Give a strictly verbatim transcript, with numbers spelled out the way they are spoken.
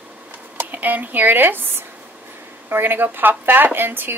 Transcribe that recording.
And here it is. We're gonna go pop that into